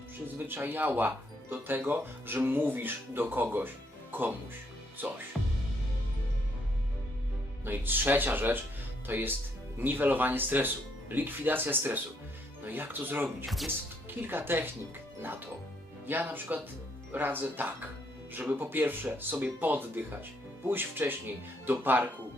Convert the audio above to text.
Przyzwyczajała do tego, że mówisz do kogoś, komuś coś. No i trzecia rzecz to jest niwelowanie stresu, likwidacja stresu. No jak to zrobić? Jest kilka technik na to. Ja na przykład radzę tak, żeby po pierwsze sobie poddychać, pójść wcześniej do parku.